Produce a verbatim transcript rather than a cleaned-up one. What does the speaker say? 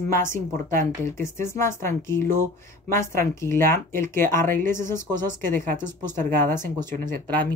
Más importante, el que estés más tranquilo, más tranquila, el que arregles esas cosas que dejaste postergadas en cuestiones de trámite.